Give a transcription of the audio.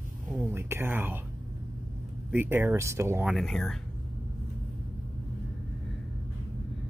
Holy cow. The air is still on in here.